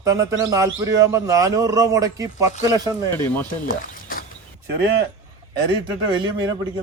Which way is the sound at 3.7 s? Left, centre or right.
Left.